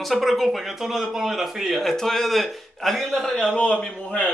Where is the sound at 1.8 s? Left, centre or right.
Centre.